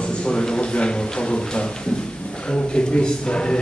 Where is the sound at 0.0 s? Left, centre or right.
Left.